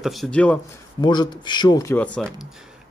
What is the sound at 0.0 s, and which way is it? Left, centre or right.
Speech, centre.